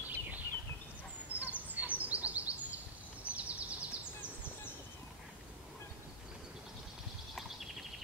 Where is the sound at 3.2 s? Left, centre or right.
Right.